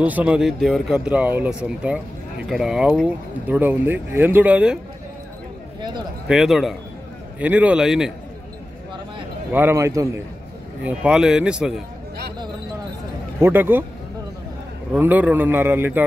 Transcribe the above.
చూస్తున్నది దేవరకద్ర ఆవుల సంత. ఇక్కడ ఆవు దూడ ఉంది. ఏం దూడ అది? పేదోడ. ఎన్ని రోజులు అయినాయి? వారం అవుతుంది. పాలు ఎన్ని ఇస్తుంది పూటకు? 2-2.5 లీటర్.